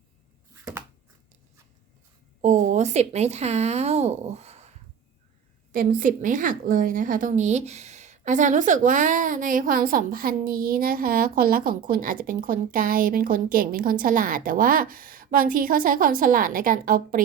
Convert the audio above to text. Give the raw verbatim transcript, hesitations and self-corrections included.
โอ้สิบไม้เท้า เต็มสิบไม่หักเลยนะคะ ตรงนี้ อาจารย์รู้สึกว่าในความสัมพันธ์นี้นะคะ คนรักของคุณอาจจะเป็นคนไกล เป็นคนเก่ง เป็นคนฉลาด แต่ว่าบางทีเขาใช้ความฉลาดในการเอาเปรียบ